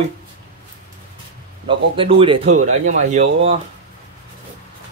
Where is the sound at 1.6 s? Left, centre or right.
Centre.